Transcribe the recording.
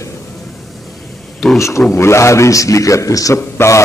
तो उसको भुला दे, इसलिए कहते सत्ता।